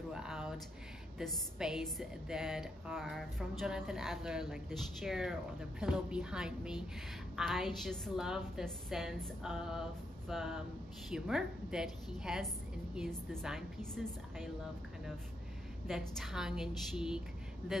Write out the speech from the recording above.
Throughout the space that are from Jonathan Adler, like this chair or the pillow behind me. I just love the sense of humor that he has in his design pieces. I love kind of that tongue-in-cheek, the